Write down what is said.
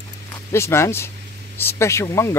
This man's special Mungo.